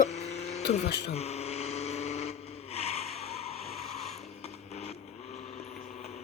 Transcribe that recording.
Tu verstanden.